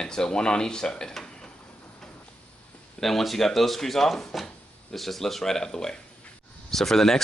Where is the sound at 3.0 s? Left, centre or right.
Centre.